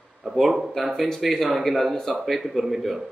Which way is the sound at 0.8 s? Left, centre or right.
Centre.